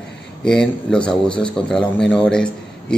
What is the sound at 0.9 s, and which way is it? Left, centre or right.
Speech, centre.